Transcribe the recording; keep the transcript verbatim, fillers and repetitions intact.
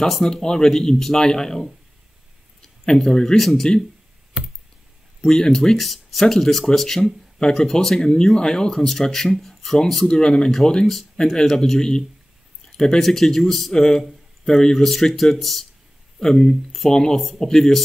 Does not already imply I O. And very recently, Bui and Wicks settled this question by proposing a new I O construction from pseudorandom encodings and L W E. They basically use a very restricted um, form of oblivious